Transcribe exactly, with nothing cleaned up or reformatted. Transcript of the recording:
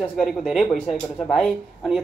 गरेको धेरै भइसकेको रहेछ भाइ। अनि।